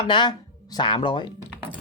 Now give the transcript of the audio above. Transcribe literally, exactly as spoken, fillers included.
นะสามร้อย